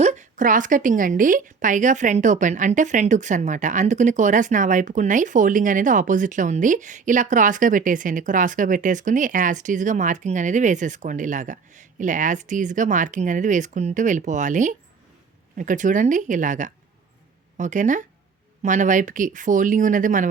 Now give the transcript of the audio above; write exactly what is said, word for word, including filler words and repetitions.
Cross cutting అండి, పైగా front open అంటే ఫ్రంట్ హుక్స్ అనమాట. అందుకని కోరాస్ నా వైపుకున్నాయి, ఫోల్డింగ్ అనేది ఆపోజిట్లో ఉంది. ఇలా క్రాస్గా పెట్టేసేయండి. క్రాస్గా పెట్టేసుకుని యాజ్ టీజ్గా మార్కింగ్ అనేది వేసేసుకోండి. ఇలాగా ఇలా యాజ్ టీజ్గా మార్కింగ్ అనేది వేసుకుంటూ వెళ్ళిపోవాలి. ఇక్కడ చూడండి ఇలాగా, ఓకేనా? మన వైపుకి ఫోల్డింగ్ ఉన్నది మన.